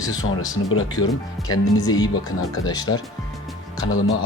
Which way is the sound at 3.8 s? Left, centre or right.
Left.